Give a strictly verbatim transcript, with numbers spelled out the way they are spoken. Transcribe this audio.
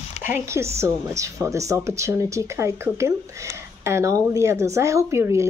Thank you so much for this opportunity, Kai Kugan, and all the others. I hope you really